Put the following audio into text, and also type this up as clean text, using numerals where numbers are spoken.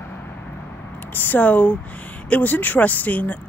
So it was interesting.